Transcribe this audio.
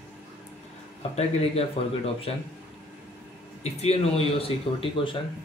After click a forget option, if you know your security question,